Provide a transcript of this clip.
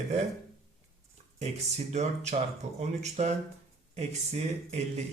De eksi 4 çarpı 13'ten eksi 52.